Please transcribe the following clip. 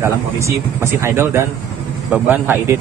Dalam kondisi mesin idle dan beban HID.